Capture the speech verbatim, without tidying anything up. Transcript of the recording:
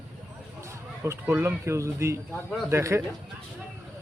Post করলাম, কেউ যদি দেখে।